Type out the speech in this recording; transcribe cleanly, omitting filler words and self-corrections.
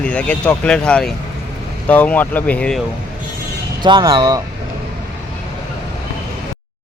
લીધા કે ચોકલેટ સારી. તો હું આટલો બેસી રહ્યો. ચા ના આવે.